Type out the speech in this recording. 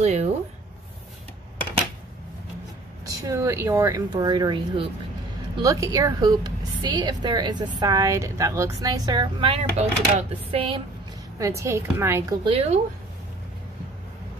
Glue to your embroidery hoop. Look at your hoop, see if there is a side that looks nicer. Mine are both about the same. I'm going to take my glue.